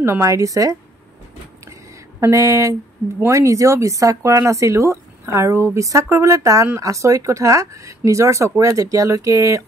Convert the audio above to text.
নমাই দিছে। মানে মই নিজেও বিশ্বাস কৰা নাছিলোঁ আৰু বিশ্বাস কৰিবলৈ টান, আচৰিত কথা, নিজৰ চকুৰে যেতিয়ালৈকে।